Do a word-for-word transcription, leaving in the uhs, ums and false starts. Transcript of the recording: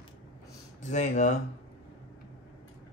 Zaina.